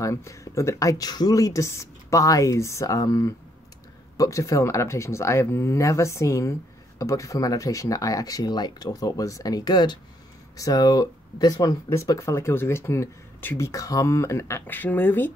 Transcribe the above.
Know that I truly despise book-to-film adaptations. I have never seen a book-to-film adaptation that I actually liked or thought was any good. So this book felt like it was written to become an action movie.